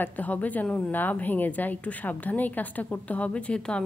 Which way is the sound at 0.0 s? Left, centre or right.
Left.